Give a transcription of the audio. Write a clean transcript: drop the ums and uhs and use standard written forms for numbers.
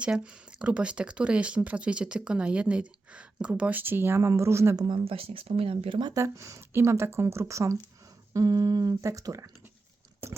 Grubość tektury, jeśli pracujecie tylko na jednej grubości, ja mam różne, bo mam właśnie, jak wspominam, biomatę i mam taką grubszą tekturę.